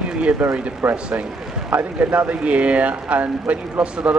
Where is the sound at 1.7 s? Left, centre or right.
Right.